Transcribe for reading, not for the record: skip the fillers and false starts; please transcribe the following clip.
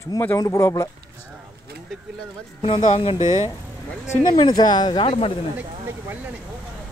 சும்மா சவுண்டு போடுவாப்புல. மீன் வந்து வாங்கண்டு சின்ன மீன் சாப்பிட மாட்டேதுண்ணே.